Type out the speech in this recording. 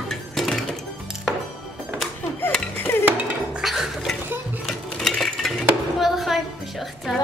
والله خايفة شو اختار.